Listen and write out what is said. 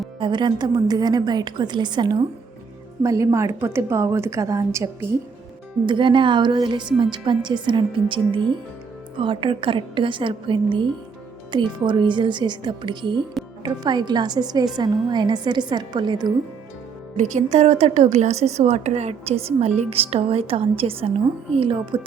ఆవిరంతా ముందుగానే బయటకు వదిలేసాను, మళ్ళీ మాడిపోతే బాగోదు కదా అని చెప్పి. ముందుగానే ఆవిరి వదిలేసి మంచి పని చేశాను అనిపించింది. వాటర్ కరెక్ట్గా సరిపోయింది. 3-4 విజిల్స్ వేసేటప్పటికి వాటర్ 5 గ్లాసెస్ వేసాను, అయినా సరే సరిపోలేదు. ఉడికిన తర్వాత 2 glasses water add చేసి మళ్ళీ స్టవ్ అయితే ఆన్ చేశాను. ఈ లోపు.